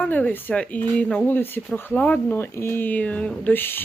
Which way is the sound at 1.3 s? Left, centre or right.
Left.